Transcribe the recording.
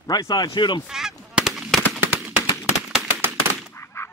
Right side, shoot him.